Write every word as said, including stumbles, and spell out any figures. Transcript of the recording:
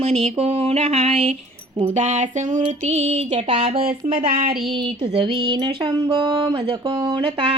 मनी कोण हाय. उदास मूर्ती जटाभस्मधारी, तुझवीन शंभो मज कोण.